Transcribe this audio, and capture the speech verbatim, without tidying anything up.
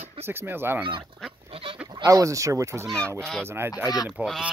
Six males? I don't know. I wasn't sure which was a male and which wasn't. I, I didn't pull up the